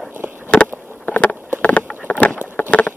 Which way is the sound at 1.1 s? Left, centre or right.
Left.